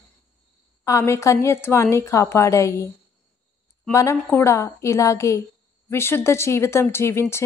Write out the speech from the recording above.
ఆమె కన్యత్వాన్ని కాపాడాయి. మనం కూడా ఇలాగే విశుద్ధ జీవితం జీవించే.